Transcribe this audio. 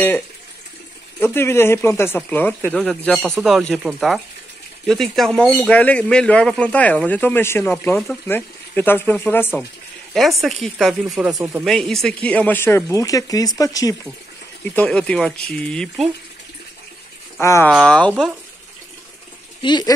Eu deveria replantar essa planta, entendeu? Já passou da hora de replantar. E eu tenho que arrumar um lugar melhor pra plantar ela. Não adianta eu mexer numa planta, né? Eu tava esperando floração. Essa aqui que tá vindo floração também, isso aqui é uma Sherbukia crispa tipo. Então eu tenho a tipo, a alba e